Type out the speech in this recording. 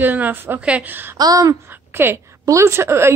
Good enough. Okay. Okay. Blue.